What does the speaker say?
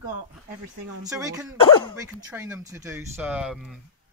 Got everything on So board. we can train them to do some.